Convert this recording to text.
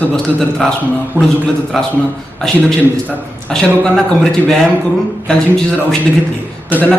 बसलं तर त्रास होणं, पुढं झुकलं तर त्रास होणं अशी लक्षणं दिसतात. अशा लोकांना कमरेचे व्यायाम करून कॅल्शियमची जर औषधं घेतली तर त्यांना.